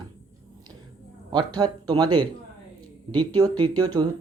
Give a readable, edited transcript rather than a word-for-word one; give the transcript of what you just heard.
অর্থাৎ তোমাদের দ্বিতীয়, তৃতীয়, চতুর্থ।